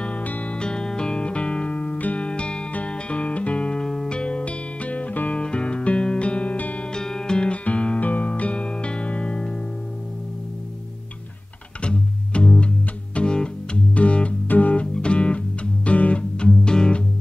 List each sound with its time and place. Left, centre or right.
0.0 s music: left
0.6 s music: centre
11.8 s music: left